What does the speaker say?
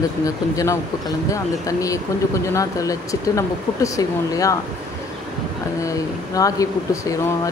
கொஞ்சனா உப்பு கலந்து அந்த தண்ணியை கொஞ்சம் கொஞ்சமாக தெளிச்சிட்டு நம்ம புட்டு செய்வோம் இல்லையா, அது ராகி புட்டு செய்கிறோம்.